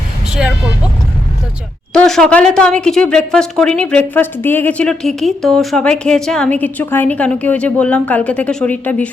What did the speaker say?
Share করব। তো চল। তো সকালে তো আমি কিছুই ব্রেকফাস্ট করিনি, ব্রেকফাস্ট দিয়ে গেছিলো ঠিকই, তো সবাই খেয়েছে, আমি কিচ্ছু খাইনি, কেন কি ওই যে বললাম কালকে থেকে শরীরটা ভীষণ।